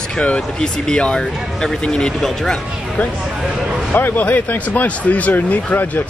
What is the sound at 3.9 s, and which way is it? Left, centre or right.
Speech, left.